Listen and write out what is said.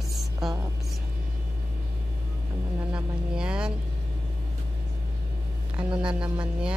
Oops. Ano na naman yan? Ano na naman yan?